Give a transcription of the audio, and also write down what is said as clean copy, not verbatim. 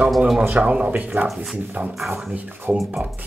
Da wollen wir mal schauen, aber ich glaube, die sind dann auch nicht kompatibel.